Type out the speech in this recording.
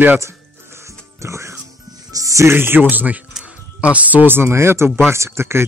Такой серьезный, осознанный. Это Барсик такая.